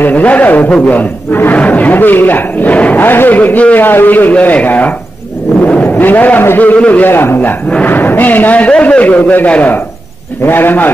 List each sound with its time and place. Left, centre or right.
0.0 s a man's voice: left
5.6 s vehicle: left
5.9 s a man's voice: left